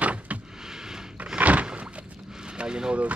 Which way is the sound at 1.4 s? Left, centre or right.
Right.